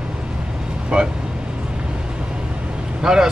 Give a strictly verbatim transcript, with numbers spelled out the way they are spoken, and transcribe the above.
But Not us.